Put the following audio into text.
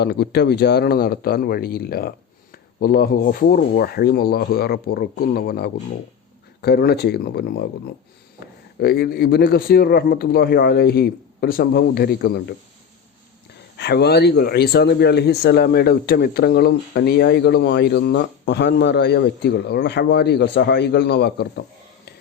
കുറ്റവിചാരണ നടത്താൻ വഴിയില്ല. അള്ളാഹു ഗഫൂർ റഹീം, അള്ളാഹു ഏറെ പൊറുക്കുന്നവനാകുന്നു, കരുണ ചെയ്യുന്നവനുമാകുന്നു. ഇബ്നു കസീർ റഹ്മത്തുള്ളാഹി അലൈഹി ഒരു സംഭവം ഉദ്ധരിക്കുന്നുണ്ട്. ഹവാരികൾ, ഈസാ നബി അലൈഹിസ്സലാമയുടെ ഉറ്റമിത്രങ്ങളും അനുയായികളുമായിരുന്ന മഹാന്മാരായ വ്യക്തികൾ, അവരുടെ ഹവാരികൾ, സഹായികൾ എന്ന വാക്കർത്ഥം.